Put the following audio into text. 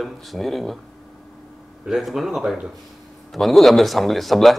Sendiri gue. Berarti temen lu ngapain tuh? Teman gue gambar sebelahnya.